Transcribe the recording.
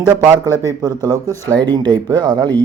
இந்த பார் கலப்பை பொறுத்தளவுக்கு ஸ்லைடிங் டைப்பு, அதனால்.